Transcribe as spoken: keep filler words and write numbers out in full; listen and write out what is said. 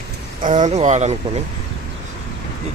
అని వాడు అనుకుని.